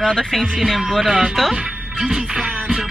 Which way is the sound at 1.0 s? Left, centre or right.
Right.